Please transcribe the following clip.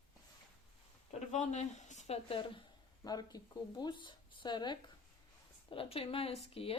Czerwony sweter marki Kubus, serek. To raczej męski jest.